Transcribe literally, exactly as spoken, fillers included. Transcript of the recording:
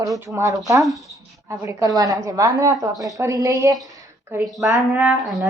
કરું છું મારું કામ. આપણે કરવાના છે બાંધણા, તો આપણે કરી લઈએ ઘડીક બાંધણા અને.